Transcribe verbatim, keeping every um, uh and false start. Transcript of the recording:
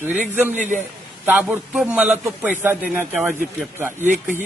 त्वरित जमलेली आहे. ताबडतोब मला तो पैसा देण्यात यावा जीपीएफचा एकही.